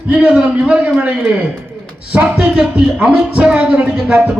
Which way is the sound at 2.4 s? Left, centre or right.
Centre.